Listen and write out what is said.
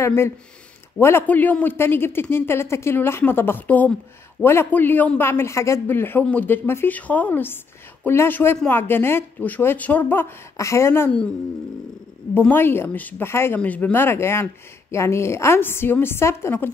تعمل، ولا كل يوم والتاني جبت 2 3 كيلو لحمه طبختهم، ولا كل يوم بعمل حاجات باللحوم والدجاج، مفيش خالص. كلها شوية معجنات وشوية شوربة، أحيانا بميه مش بحاجة، مش بمرقه يعني. أمس يوم السبت أنا كنت.